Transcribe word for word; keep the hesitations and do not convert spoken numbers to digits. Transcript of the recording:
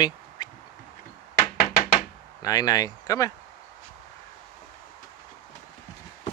Nine nine. Come here.